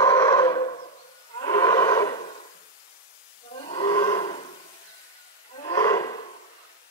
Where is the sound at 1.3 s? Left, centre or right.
Centre.